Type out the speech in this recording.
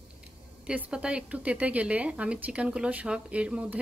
তেজপাতা একটু তেতে গেলে আমি চিকেনগুলো সব এর মধ্যে